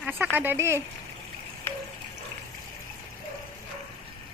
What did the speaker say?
Asa ka, Daddy?